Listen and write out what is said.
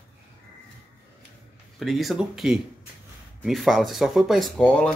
Preguiça do quê? Me fala, você só foi pra escola.